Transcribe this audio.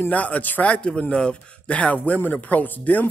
Not attractive enough to have women approach them.